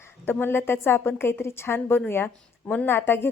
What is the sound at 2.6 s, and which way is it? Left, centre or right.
Speech, left.